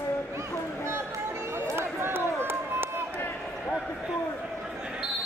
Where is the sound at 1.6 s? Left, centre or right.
Right.